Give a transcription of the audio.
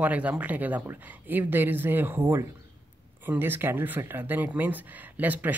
For example, take example, if there is a hole in this candle filter, then it means less pressure.